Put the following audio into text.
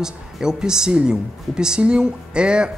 É o psyllium. O psyllium é